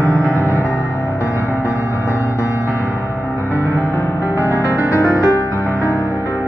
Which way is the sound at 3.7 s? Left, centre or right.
Right.